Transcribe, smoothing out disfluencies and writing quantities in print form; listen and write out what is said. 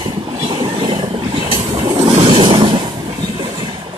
(no speech)